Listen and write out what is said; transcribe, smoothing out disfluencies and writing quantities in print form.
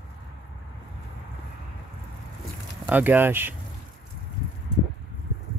Oh gosh.